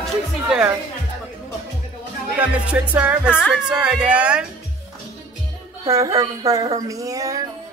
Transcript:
Trixie's there. We got Miss Trixer again. Her man.